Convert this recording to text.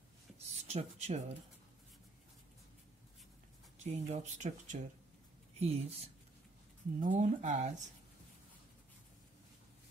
Structure, change of structure is known as.